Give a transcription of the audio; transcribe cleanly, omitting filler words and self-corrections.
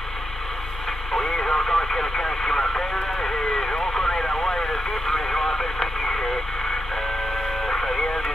Oui, j'entends quelqu'un qui m'appelle, je reconnais la voix et le bip, mais je ne me rappelle plus qui c'est. Ça vient.